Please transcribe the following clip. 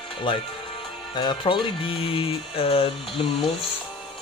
Like probably the most.